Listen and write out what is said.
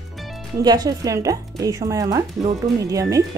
গ্যাসের ফ্লেমটা এই সময় আমার লো টু মিডিয়ামে।